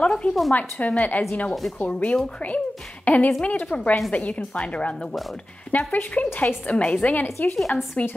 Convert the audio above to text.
A lot of people might term it as, you know, what we call real cream, and there's many different brands that you can find around the world. Now, fresh cream tastes amazing and it's usually unsweetened.